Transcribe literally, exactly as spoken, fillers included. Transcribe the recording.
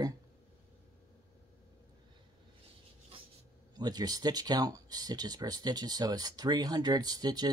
With your stitch count, stitches per stitches, so it's three hundred stitches.